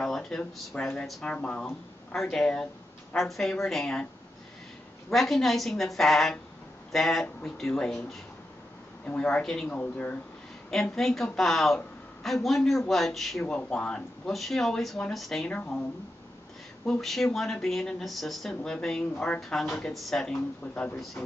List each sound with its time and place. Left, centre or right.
0.0 s a woman's voice: centre
3.2 s speech: centre
5.1 s speech: centre
10.7 s speech: centre
13.5 s speech: centre
15.4 s speech: centre
16.8 s speech: centre
20.6 s speech: left